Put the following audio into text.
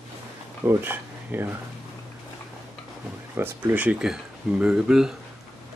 Gut, hier etwas plüschige Möbel.